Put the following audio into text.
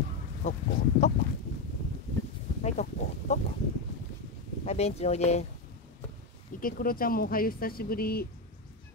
とことこ。はい、とことこ。はい、ベンチのおいで。池黒ちゃんもおはよう、久しぶり。